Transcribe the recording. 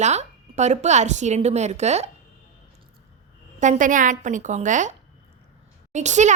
பருப்பு அரிசி ரெண்டுமே இருக்குது. தனித்தனியாக ஆட் பண்ணிக்கோங்க. மிக்சியில்.